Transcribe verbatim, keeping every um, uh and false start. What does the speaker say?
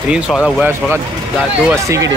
बेहतरीन सौदा हुआ है इस वक्त दो अस्सी की।